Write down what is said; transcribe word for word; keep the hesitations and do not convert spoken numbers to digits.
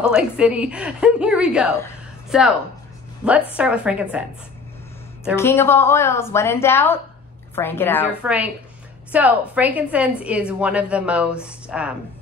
Salt Lake City, and here we go. So let's start with frankincense. The king of all oils. When in doubt, frank it out. Your frank. So frankincense is one of the most um,